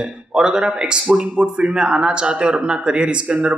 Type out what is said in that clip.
और अगर आप export import field में आना चाहते हैं और अपना करियर इसके अंदर